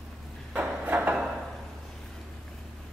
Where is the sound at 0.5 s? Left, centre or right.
Right.